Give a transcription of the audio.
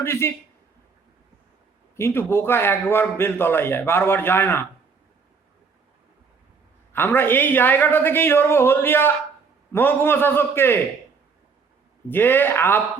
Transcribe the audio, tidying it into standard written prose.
Receipt. কিন্তু বোকা একবার বেলতলায় যায়, বারবার যায় না। আমরা এই জায়গাটা থেকেই ধরবো হলদিয়া মহকুমা শাসককে, যে।